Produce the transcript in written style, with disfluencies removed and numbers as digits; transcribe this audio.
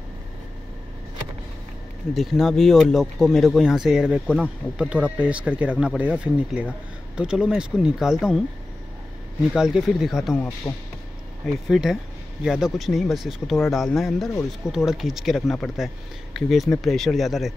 दिखना भी, और लॉक को मेरे को यहाँ से एयरबैग को ना ऊपर थोड़ा प्रेस करके रखना पड़ेगा, फिर निकलेगा। तो चलो मैं इसको निकालता हूँ, निकाल के फिर दिखाता हूँ आपको। ये फिट है, ज़्यादा कुछ नहीं, बस इसको थोड़ा डालना है अंदर और इसको थोड़ा खींच के रखना पड़ता है क्योंकि इसमें प्रेशर ज़्यादा रहता है।